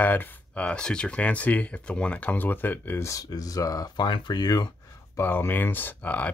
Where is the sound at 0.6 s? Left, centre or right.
Centre; by 3.0 s left.